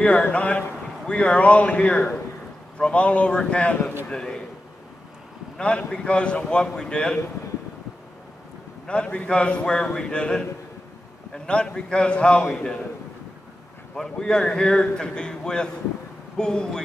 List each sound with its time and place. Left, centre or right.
0.0 s a man's voice: centre
5.6 s a man's voice: centre
8.8 s a man's voice: centre
13.9 s a man's voice: centre